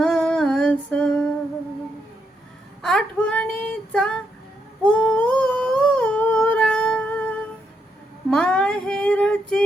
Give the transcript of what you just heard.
आठवणीचा पोरा माहेरची.